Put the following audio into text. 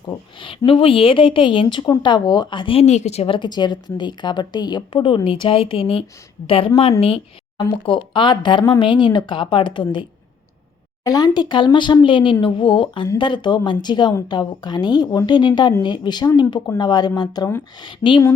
నువ్వు ఏదైతే ఎంచుకుంటావో అదే నీకు చివరికి చేరుతుంది. కాబట్టి ఎప్పుడూ నిజాయితీని, ధర్మాన్ని నమ్ముకో. ఆ ధర్మమే నిన్ను కాపాడుతుంది. ఎలాంటి కల్మషం లేని నువ్వు అందరితో మంచిగా ఉంటావు. కానీ ఒంటి నిండా విషం నింపుకున్న వారి మాత్రం నీ ముందు.